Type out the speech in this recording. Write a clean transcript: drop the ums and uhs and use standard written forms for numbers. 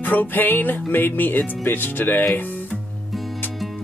Propane made me its bitch today.